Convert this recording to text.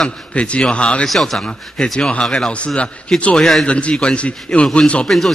提钱予学校的校长啊，提钱予学校的老师啊，去做遐个人际关系，因为分数变做。